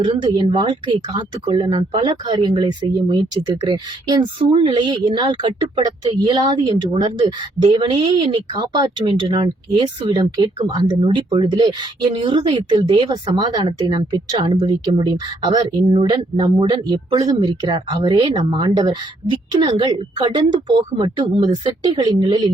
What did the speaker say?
இருந்து என் வாழ்க்கையை காத்துக்கொள்ள நான் பல காரியங்களை செய்ய முயற்சித்திருக்கிறேன். என் சூழ்நிலையை என்னால் கட்டுப்படுத்த இயலாது என்று உணர்ந்து தேவனே என்னை காப்பாற்றும் என்று நான் இயேசுவிடம் கேட்கும் அந்த நொடி பொழுதிலே என் இருதயத்தில் தேவ சமாதானத்தை நான் பெற்று அனுபவிக்க முடியும். அவர் என்னுடன் நம்முடன் எப்பொழுதும் இருக்கிறார். அவரே நம் ஆண்டவர். விக்கினங்கள் கடந்து போக மட்டும் உமது செட்டைகளின் நிழலில்.